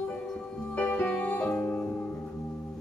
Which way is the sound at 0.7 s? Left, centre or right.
Left.